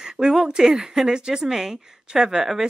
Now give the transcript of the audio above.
We walked in and it's just me, Trevor,